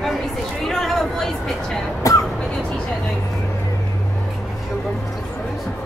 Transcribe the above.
Grumpy Stitch. You don't have a boy's picture with your t-shirt, no. Can you do your Grumpy Stitch pose?